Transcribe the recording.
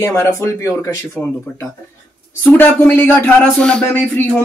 हमारा full pure का chiffon दुपट्टा। Suit आपको मिलेगा 1890 में, फ्री होम।